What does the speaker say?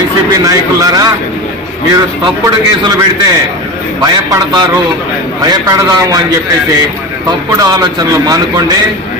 YCP నాయకులారా, మీరు తప్పుడు కేసులు పెడితే భయపడతారు, భయపెడదాము అని చెప్పేసి తప్పుడు ఆలోచనలు మానుకోండి.